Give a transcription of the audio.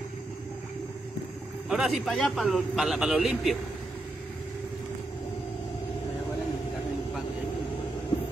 Ahora sí, para allá, para lo limpio.